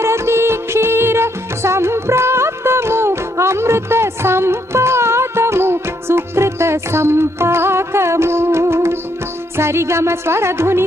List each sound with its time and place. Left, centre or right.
0.0 s music: right